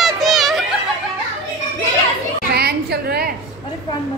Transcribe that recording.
Fan चल रहा है। अरे फैन।